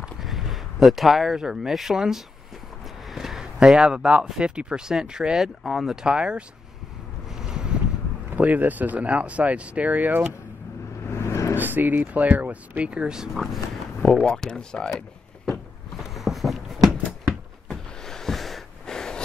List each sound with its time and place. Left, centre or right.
0.2 s speech: centre
3.1 s a sound: centre
4.4 s speech: centre
7.4 s a sound: centre
8.3 s speech: right
11.1 s vehicle: left
11.5 s speech: right; by 13.5 s centre
14.0 s speech: centre
16.0 s a sound: centre